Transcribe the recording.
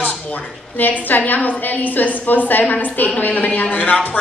This morning. Le extrañamos él y su esposa, hermana Staten, hoy en la mañana. And I pray.